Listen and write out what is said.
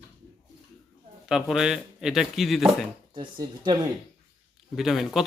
তারপরে এটা কি দিতেছেন? এটা হচ্ছে ভিটামিন। ভিটামিন কত?